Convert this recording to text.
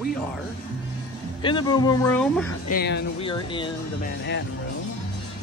We are in the Boom Boom Room, and we are in the Manhattan room.